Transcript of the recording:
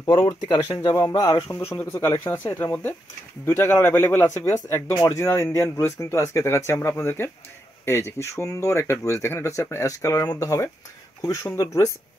পরবর্তী কালেকশন যাবো আমরা, আরো সুন্দর সুন্দর কিছু কালেকশন আছে। এটার মধ্যে দুইটা কালার অ্যাভেলেবেল আছে ভিউয়ার্স। একদম original Indian dress কিন্তু আজকে দেখাচ্ছি আমরা আপনাদেরকে। এই যে কি সুন্দর একটা ড্রেস দেখেন, এটা হচ্ছে আপনার অ্যাশ কালারের মধ্যে হবে, খুবই সুন্দর ড্রেস।